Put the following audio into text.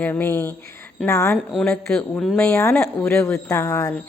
நான் உனக்கு உண்மையான உறவு தான்.